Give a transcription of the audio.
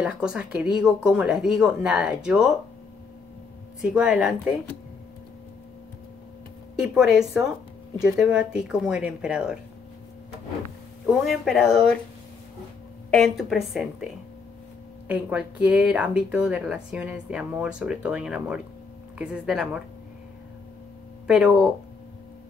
Las cosas que digo, cómo las digo, nada. Yo sigo adelante y por eso yo te veo a ti como el emperador. Un emperador en tu presente, en cualquier ámbito de relaciones, de amor, sobre todo en el amor, que ese es del amor. Pero